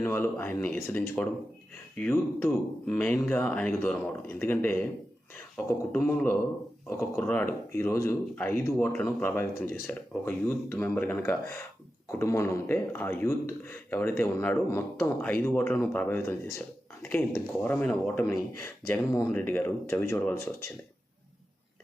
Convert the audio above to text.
వాళ్ళు ఆయన్ని ఎసరించుకోవడం, యూత్ మెయిన్గా ఆయనకు దూరం అవడం. ఎందుకంటే ఒక కుటుంబంలో ఒక కుర్రాడు ఈరోజు 5 ఓట్లను ప్రభావితం చేశాడు. ఒక యూత్ మెంబర్ కనుక కుటుంబంలో ఉంటే ఆ యూత్ ఎవరైతే ఉన్నాడో మొత్తం 5 ఓట్లను ప్రభావితం చేశాడు. అందుకే ఇంత ఘోరమైన ఓటమిని జగన్మోహన్ రెడ్డి గారు చవి చూడవలసి వచ్చింది.